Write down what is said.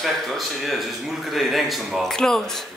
Respect hoor, serieus. Het is moeilijker dan je denkt, zo'n bal. Klopt.